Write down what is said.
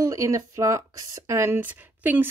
In a flux and things.